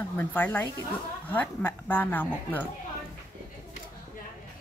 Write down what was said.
Mình phải lấy hết ba màu một lượt.